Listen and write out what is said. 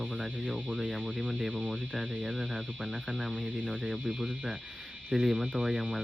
parājayo, ugghosayaṃ bodhimaṇḍe pamoditā, jaya tadā supaṇṇagaṇā mahesino. Jayopi buddhassa sirīmato ayaṃ,